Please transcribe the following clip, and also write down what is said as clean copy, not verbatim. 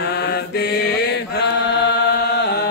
Deha.